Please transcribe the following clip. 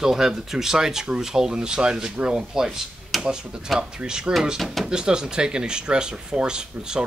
Still have the two side screws holding the side of the grill in place. Plus with the top three screws, this doesn't take any stress or force, so